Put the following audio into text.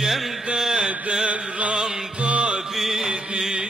Cemde devranda biri.